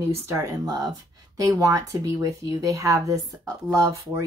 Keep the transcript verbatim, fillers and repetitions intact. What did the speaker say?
New start in love. They want to be with you. They have this love for